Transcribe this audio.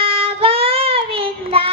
Govinda.